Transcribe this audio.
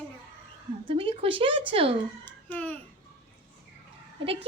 তুমি কি খুশি আছো? হ্যাঁ। এটা কি?